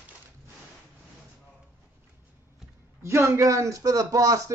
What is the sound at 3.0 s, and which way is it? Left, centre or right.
A man's voice, right.